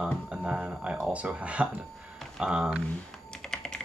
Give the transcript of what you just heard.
And then I also had